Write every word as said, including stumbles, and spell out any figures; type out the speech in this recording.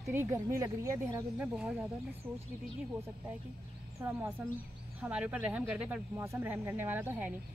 इतनी गर्मी लग रही है देहरादून में बहुत ज़्यादा। मैं सोच रही थी कि हो सकता है कि थोड़ा मौसम हमारे ऊपर रहम कर दे, पर मौसम रहम करने वाला तो है नहीं।